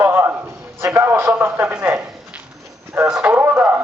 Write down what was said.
Багато. Цікаво, що там в кабінеті. Споруда.